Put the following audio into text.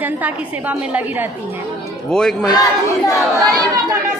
जनता की सेवा में लगी रहती हैं। वो एक महिला।